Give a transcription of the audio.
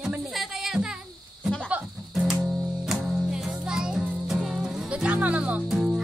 Doon ka, mama mo.